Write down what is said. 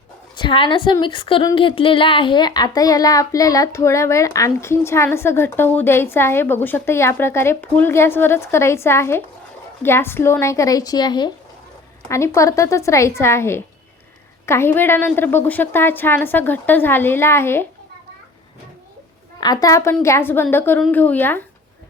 छान असं मिक्स करून घेतलेलं आहे. आता याला आपल्याला थोडा वेळ आणखीन छान असं घट्ट होऊ द्यायचं आहे. बघू शकता, या प्रकारे फुल गॅसवरच करायचं आहे, गॅस स्लो नाही करायची आहे आणि परततच राहायचं आहे. काही वेळानंतर बघू शकता, हा छान असा घट्ट झालेला आहे. आता आपण गॅस बंद करून घेऊया.